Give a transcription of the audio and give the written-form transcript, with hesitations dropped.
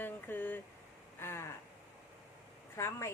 งคือ คล้ำมา